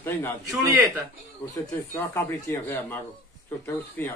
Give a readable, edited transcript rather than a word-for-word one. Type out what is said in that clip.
Tem nada. Julieta. Você tem só a cabritinha velha magra. Só tem os pinhais.